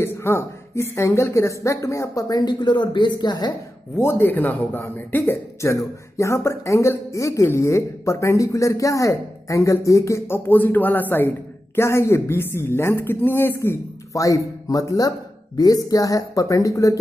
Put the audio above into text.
हाँ, इस एंगल के रेस्पेक्ट में अब परपेंडिकुलर और बेस क्या है वो देखना होगा हमें, ठीक है। चलो यहाँ पर एंगल ए के लिए परपेंडिकुलर क्या है, एंगल ए के ऑपोजिट वाला साइड क्या है, ये BC। Length कितनी है इसकी 5, मतलब बेस क्या है, परपेंडिकुलर।